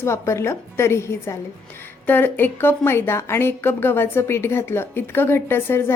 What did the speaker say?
वापरलं तरीही चालेल. तर 1 कप मैदा आणि 1 कप गव्हाचं पीठ घातलं, इतकं घट्टसर झालं.